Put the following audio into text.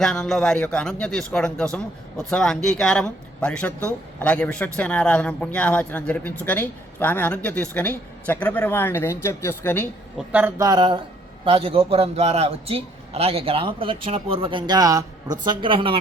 సన్నిధానంలో వారి యొక్క అనుజ్ఞ తీసుకోవడం కోసం ఉత్సవ అంగీకారం, పరిషత్తు, అలాగే విశ్వక్సేనారాధనం, పుణ్యాహవాచనం జరిపించుకొని స్వామి అనుజ్ఞ తీసుకొని చక్రపెరుమాళ్ళని వేంచేపు చేసుకొని ఉత్తర ద్వార రాజగోపురం ద్వారా వచ్చి అలాగే గ్రామ ప్రదక్షిణ పూర్వకంగా మృత్సంగ్రహణ.